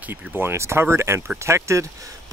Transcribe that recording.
Keep your belongings covered and protected.